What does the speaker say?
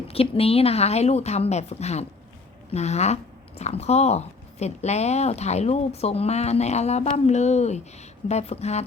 คลิปนี้นะคะ ให้ลูกทำแบบฝึกหัด นะคะ3ข้อเสร็จแล้วถ่ายรูปส่งมาในอัลบั้มเลย แบบฝึกหัด